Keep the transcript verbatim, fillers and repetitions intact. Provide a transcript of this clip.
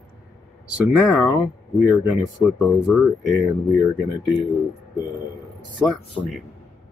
So now we are gonna flip over and we are gonna do the flat frame.